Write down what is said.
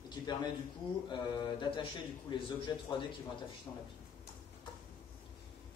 Et qui permet du coup d'attacher du coup les objets 3D qui vont être affichés dans l'appli.